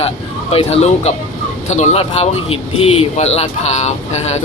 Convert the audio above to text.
ไปทะลุกับถนนลาดพร้าววังหินที่วัดลาดพร้าวนะฮะ